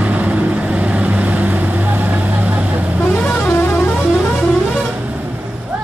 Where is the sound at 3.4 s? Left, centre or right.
Left.